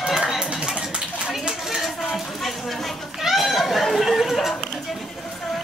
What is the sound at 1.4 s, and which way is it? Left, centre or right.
Dishes, centre.